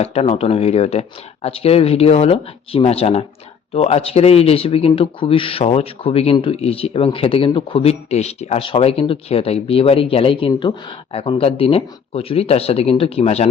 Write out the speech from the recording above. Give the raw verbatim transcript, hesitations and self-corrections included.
একটা নতুন ভিডিওতে। আজকের ভিডিও হলো কিমা চানা। তো আজকের এই রেসিপি কিন্তু খুবই সহজ, খুবই কিন্তু ইজি এবং খেতে কিন্তু খুবই টেস্টি, আর সবাই কিন্তু খেয়ে থাকে। বিয়েবাড়ি গেলেই কিন্তু এখনকার দিনে কচুরি, তার সাথে কিন্তু কিমা চানা।